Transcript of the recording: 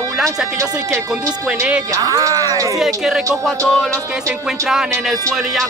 Ambulancia que yo soy que conduzco en ella. Yo soy el que recojo a todos los que se encuentran en el suelo y.